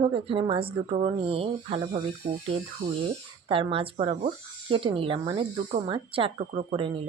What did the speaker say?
এখানে মাছ দুটো নিয়ে ভালোভাবে কুটে ধুয়ে তার মাঝ বরাবর কেটে নিলাম, মানে দুটো মাছ চার টুকরো করে নিলাম।